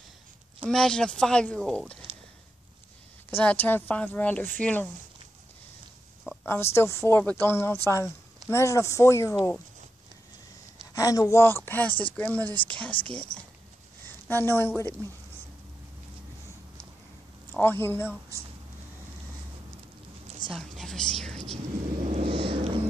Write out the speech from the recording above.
Imagine a 5-year-old. Because I had turned 5 around her funeral. I was still 4, but going on 5. Imagine a 4-year-old having to walk past his grandmother's casket, not knowing what it means. All he knows is I'll never see her again.